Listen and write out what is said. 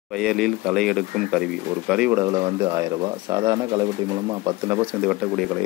வயலில் களை எடுக்கும் கருவி. ஒரு கருவியோட விலை வந்து 1000 ரூபா. சாதாரண களைவெட்டி மூலமாக 10 நபர் சேர்ந்து வெட்டக்கூடிய களை.